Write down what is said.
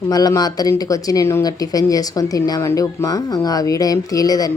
మళ్ళీ మా అత్తరింటికి వచ్చి నేను ఇంకా టిఫిన్ చేసుకొని తిన్నామండి ఉప్మా. ఇంకా ఆ వీడియో ఏం తీయలేదండి.